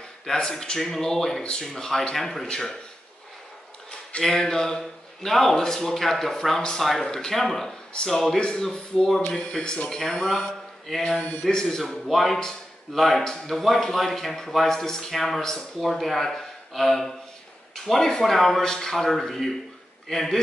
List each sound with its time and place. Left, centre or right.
0.4 s a man's voice: centre
4.2 s a man's voice: centre
11.1 s speech: left
11.4 s a man's voice: centre